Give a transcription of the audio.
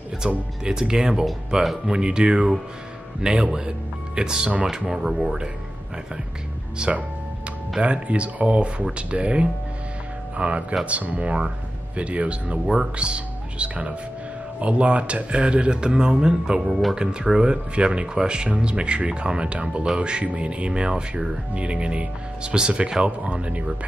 It's a gamble, but when you do nail it, it's so much more rewarding, I think. So that is all for today. I've got some more videos in the works. Just kind of a lot to edit at the moment, but we're working through it. If you have any questions, make sure you comment down below. Shoot me an email if you're needing any specific help on any repairs.